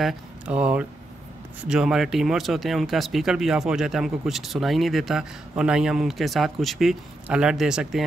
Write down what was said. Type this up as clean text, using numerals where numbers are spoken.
है और जो हमारे टीममेट्स होते हैं उनका स्पीकर भी ऑफ हो जाता है, हमको कुछ सुनाई नहीं देता और ना ही हम उनके साथ कुछ भी अलर्ट दे सकते हैं।